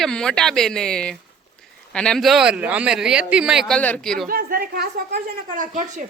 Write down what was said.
મોટા બેને. અને આમ જો, અમે રેતીમાંય કલર કર્યો. જરે ખાસો કરશે ને કલર ઘટશે.